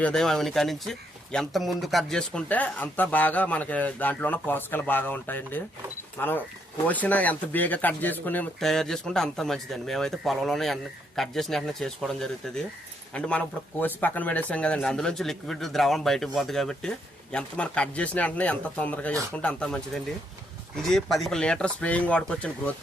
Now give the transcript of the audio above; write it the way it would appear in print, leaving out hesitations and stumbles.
ఉదయం అవని కానించి ఎంత ముందు కట్ చేసుకుంటే అంత బాగా మనకి దాంట్లో ఉన్న పోషకాలు బాగా ఉంటాయండి. మనం కోసిన ఎంత బేగా కట్ చేసుకుని తయారు చేసుకుంటే అంత మంచిదండి. మేమైతే పొలంలోనే కట్ చేసిన వెంటనే చేసుకోవడం జరుగుతుంది. అంటే మనం ఇప్పుడు కోసి పక్కన పెట్టేసాం కదండి, అందులోంచి లిక్విడ్ ద్రవం బయటకు పోతుంది కాబట్టి ఎంత మనం కట్ చేసిన వెంటనే ఎంత తొందరగా చేసుకుంటే అంత మంచిదండి. ఇది 10 లీటర్ స్ప్రేయింగ్ వాడుకోవచ్చు గ్రోత్.